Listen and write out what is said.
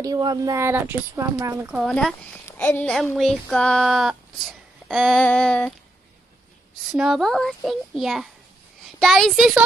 One there that just ran round the corner. And then we've got Snowball, I think. Yeah. Dad, is this one?